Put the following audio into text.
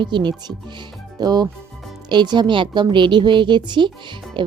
কিনেছি। তো এই যে আমি একদম রেডি হয়ে গেছি।